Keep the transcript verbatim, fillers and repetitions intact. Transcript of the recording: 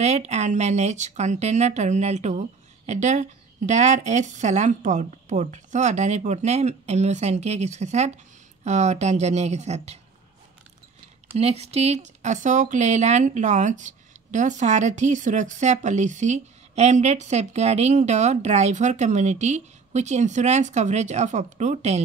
And manage container terminal two at the Dar es Salaam port port. So Adani Port ने M O U sign किया किसके साथ? Tanzania के साथ। Next is Ashok Leyland launch the Sarathi Suraksha policy aimed at safeguarding the driver community with insurance coverage of up to ten.